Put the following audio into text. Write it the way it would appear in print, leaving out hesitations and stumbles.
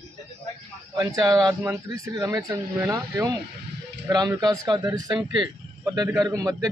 पंचायत राज मंत्री श्री रमेश चंद्र मीणा एवं ग्राम विकास का संघ के पदाधिकारियों के मध्य।